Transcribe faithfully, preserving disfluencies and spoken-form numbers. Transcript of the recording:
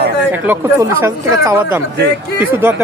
এক লক্ষ চল্লিশ হাজার টাকা চাওয়ার দাম, কিছু দর।